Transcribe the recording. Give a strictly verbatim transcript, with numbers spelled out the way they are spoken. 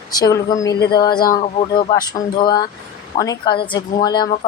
সেগুলোকে মেলে দেওয়া, জামা কাপড় ধোয়া, বাসন ধোয়া, অনেক কাজ আছে। ঘুমালে আমাকে।